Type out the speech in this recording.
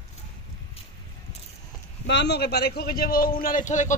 Vamos, que parezco que llevo una de estos de